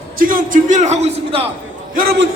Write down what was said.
지금 준비를 하고 있습니다. 여러분.